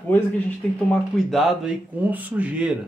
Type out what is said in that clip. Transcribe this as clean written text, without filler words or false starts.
Coisa que a gente tem que tomar cuidado aí com sujeira.